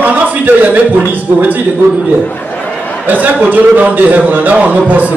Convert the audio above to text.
I no fit dey here make police go. Wetin you dey go do there? Except Ojoro don dey heaven and that one no possible.